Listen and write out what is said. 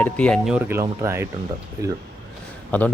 1500 kilometre ആയിട്ടുണ്ട്. അതുകൊണ്ട്.